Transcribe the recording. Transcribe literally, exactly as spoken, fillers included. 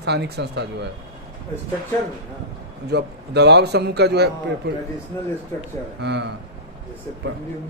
स्थानिक संस्था जो है स्ट्रक्चर में ना, जो अब दबाव समूह का जो है ट्रेडिशनल स्ट्रक्चर है। हाँ, जैसे फैमिली।